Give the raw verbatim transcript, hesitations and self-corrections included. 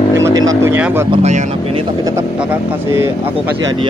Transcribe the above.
Nyempetin waktunya buat pertanyaan aku ini, tapi tetap kakak kasih aku kasih hadiah.